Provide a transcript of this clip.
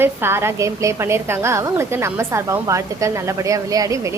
ஃபேரா game play பண்ணியிருக்காங்க. அவங்களுக்கு நம்ம சார்பாகவும் வாழ்த்துக்கள். நல்லபடியா விளையாடி வெளி.